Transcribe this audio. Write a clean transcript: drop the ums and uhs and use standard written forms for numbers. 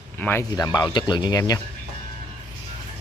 Máy thì đảm bảo chất lượng cho anh em nhé.